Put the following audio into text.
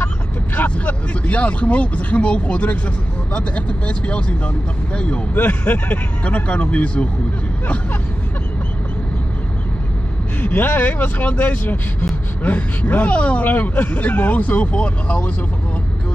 Ja, ze ging mijn hoofd gewoon drukken. Ze zegt, oh, laat de echte fans van jou zien dan. Ik dacht, nee joh. Ik kan elkaar nog niet zo goed, joh. Ja, ik was gewoon deze. Ja. Dus ik mijn hoofd zo voor houden, zo van, oh, ik wil